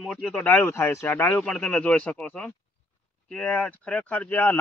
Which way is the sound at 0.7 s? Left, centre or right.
Left.